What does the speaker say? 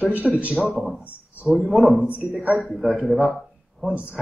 人一人違うと思います。そういうものを見つけて帰っていただければ、本日